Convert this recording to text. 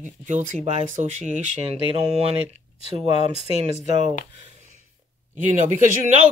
Guilty by association. They don't want it to seem as though, you know, because you know